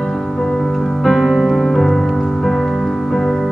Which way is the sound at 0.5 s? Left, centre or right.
Centre.